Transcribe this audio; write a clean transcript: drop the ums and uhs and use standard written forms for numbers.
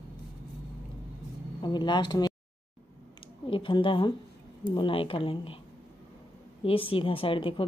अभी लास्ट में ये फंदा हम बुनाई कर लेंगे। ये सीधा साइड देखो।